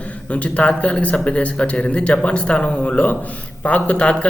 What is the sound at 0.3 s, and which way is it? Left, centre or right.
Speech, left.